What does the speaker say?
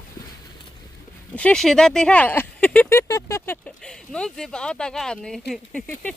Xixi ta ti ja. Nuu ntsi va'a ta ka'an ni.